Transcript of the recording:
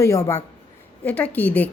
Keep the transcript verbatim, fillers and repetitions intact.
অবাক, এটা কি দেখ।